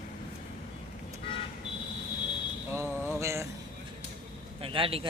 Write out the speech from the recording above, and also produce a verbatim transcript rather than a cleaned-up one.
તો હવે ગાડી.